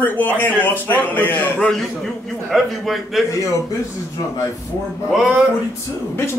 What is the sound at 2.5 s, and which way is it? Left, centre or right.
Speech, centre.